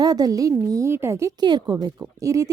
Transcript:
ದಲ್ಲಿ ನೀಟಾಗಿ ಕೇರ್ಕೋಬೇಕು. ಈ ರೀತಿ.